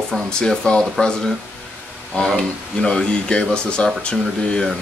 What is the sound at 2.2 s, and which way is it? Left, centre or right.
Speech, left.